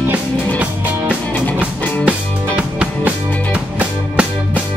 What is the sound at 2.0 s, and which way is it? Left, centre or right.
Music, centre.